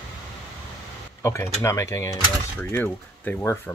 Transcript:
Okay, they're not making any noise for you. They were for